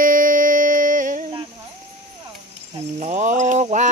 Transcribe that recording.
Lorz guaax.